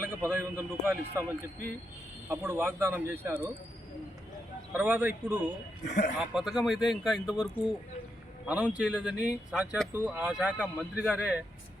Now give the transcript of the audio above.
నెలకు 1500 రూపాయలు ఇస్తామని చెప్పి అప్పుడు వాగ్దానం చేశారు. తర్వాత ఇప్పుడు ఆ పథకం అయితే ఇంకా ఇంతవరకు అనౌన్స్ చేయలేదని సాక్షాత్తు ఆ శాఖ మంత్రి గారే.